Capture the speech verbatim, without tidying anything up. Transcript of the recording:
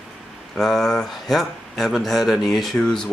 Uh, yeah, haven't had any issues.